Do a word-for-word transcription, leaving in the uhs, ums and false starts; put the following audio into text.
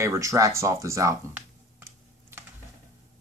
Favorite tracks off this album.